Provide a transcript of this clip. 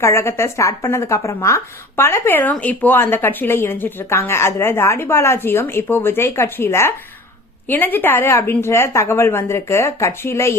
கழகத்தை ஸ்டார்ட் பண்ணதுக்கு அப்புறமா பல பேரும் இப்போ அந்த கட்சியில இணைஞ்சிட்டு இருக்காங்க. அதுல தாடி பாலாஜியும் இப்போ விஜய் கட்சியில இணைஞ்சிட்டாரு அப்படின்ற தகவல் வந்திருக்கு. கட்சியில